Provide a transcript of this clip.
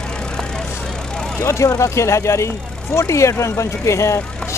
चौथी ओवर का खेल है जारी, 48 रन बन चुके हैं।